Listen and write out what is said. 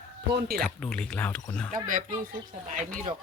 โทนที่แหละ ครับดูเลขลาวทุกคนนะ แล้วแบบอยู่สุขสบายมีดอก